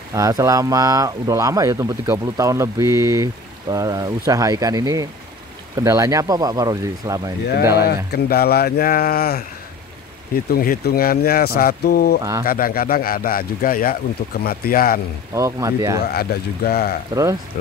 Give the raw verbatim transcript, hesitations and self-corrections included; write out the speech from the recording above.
Nah, selama udah lama ya, tumbuh tiga puluh tahun lebih uh, usaha ikan ini, kendalanya apa Pak Farozi selama ini? Ya, kendalanya? Kendalanya hitung-hitungannya satu, Ah. kadang-kadang ada juga ya untuk kematian. Oh, kematian. Itu ada juga. Terus?